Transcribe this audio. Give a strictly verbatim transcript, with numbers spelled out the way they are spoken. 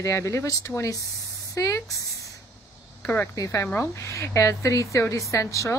I believe it's twenty-six. Correct me if I'm wrong, at three thirty Central.